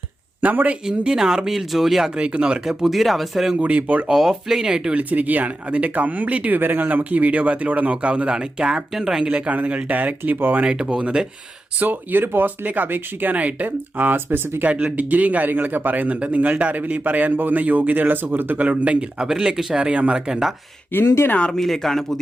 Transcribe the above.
നമ്മുടെ ഇന്ത്യൻ ആർമിയിൽ ജോലി ആഗ്രഹിക്കുന്നവർക്ക് പുതിയൊരു അവസരം കൂടി ഇപ്പോൾ ഓഫ്ലൈനായിട്ട് വിളിച്ചിരിക്കുകയാണ്. അതിന്റെ കംപ്ലീറ്റ് വിവരങ്ങൾ നമുക്ക് ഈ വീഡിയോ ഭാഗത്തിലൂടെ നോക്കാവുന്നതാണ്. ക്യാപ്റ്റൻ റാങ്കിലേക്കാണ് നിങ്ങൾ ഡയറക്റ്റ്ലി പോകാനായിട്ട് പോകുന്നത്. സോ ഈ ഒരു പോസ്റ്റിലേക്ക് അപേക്ഷിക്കാനായിട്ട് സ്പെസിഫിക് ആയിട്ടുള്ള ഡിഗ്രിയും കാര്യങ്ങളൊക്കെ പറയുന്നുണ്ട്. നിങ്ങളുടെ അറിവിൽ ഈ പറയാൻ പോകുന്ന യോഗ്യതയുള്ള സുഹൃത്തുക്കളുണ്ടെങ്കിൽ അവരിലേക്ക് ഷെയർ ചെയ്യാൻ മറക്കേണ്ട. ഇന്ത്യൻ ആർമിയിലേക്കാണ് പുതിയ.